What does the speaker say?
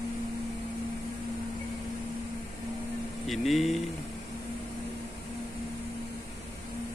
Ini.